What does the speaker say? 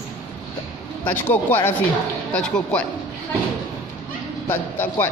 Tak cukup kuat, Rafi. Tak cukup kuat. Tak kuat.